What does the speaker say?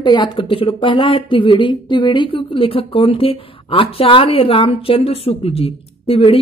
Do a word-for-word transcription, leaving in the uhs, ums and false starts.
याद करते चलो। पहला है त्रिवेणी। त्रिवेणी के लेखक कौन थे? आचार्य रामचंद्र शुक्ल जी। त्रिवेणी।